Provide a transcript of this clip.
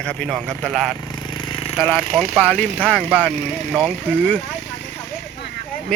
ครับพี่น้องครับตลาดของปลาริมทางบ้านหนองผือ